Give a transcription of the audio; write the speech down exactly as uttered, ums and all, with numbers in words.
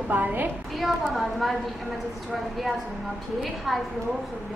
ပါတယ်ပြီးတော့ပေါ့နော်ဒီမှာဒီ emergency trolley လေးရဆိုရင်တော့ဖြေ high flow ဆိုပြီး။